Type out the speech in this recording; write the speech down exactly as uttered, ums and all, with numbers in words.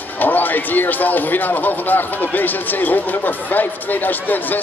Alright, die eerste halve finale van vandaag van de B Z C ronde nummer vijf tweeduizend zes.